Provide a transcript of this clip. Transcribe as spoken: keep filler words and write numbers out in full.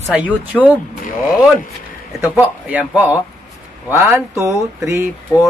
Sa YouTube. Yun. Ito po, ayan po, oh. one, two, three, four.